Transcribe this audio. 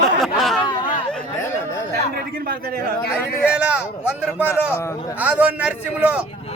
5,100 రూపాయలు ఆదోని నరసింహులు.